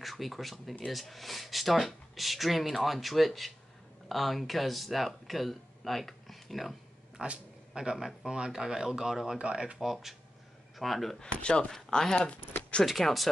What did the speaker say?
Next week or something is start streaming on Twitch, cause like, you know, I got microphone, I got Elgato, I got Xbox, trying to do it. So I have Twitch account.